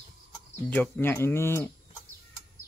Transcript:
Joknya ini.